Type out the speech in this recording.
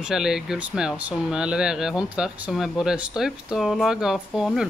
Forskjellige gullsmeder som leverer håndverk som er både støypt og laga fra null.